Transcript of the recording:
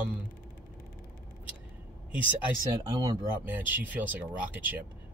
I said, I warmed her up, man. She feels like a rocket ship.